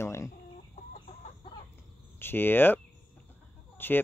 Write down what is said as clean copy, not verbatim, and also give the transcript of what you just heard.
Chip. Chip.